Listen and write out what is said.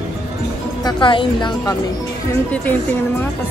Kakain lang kami. Yung titingin-tingin ng mga.